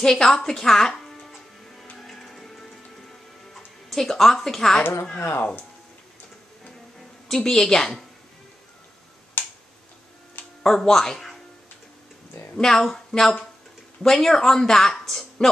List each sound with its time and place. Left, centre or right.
0.0 s speech: centre
1.2 s music: centre
2.0 s printer: centre
7.2 s speech: centre
9.4 s a sound: left
10.6 s speech: centre
12.5 s speech: centre